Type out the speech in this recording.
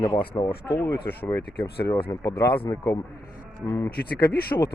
На вас налаштовуються, що ви є таким серйозним подразником. Чи цікавіше от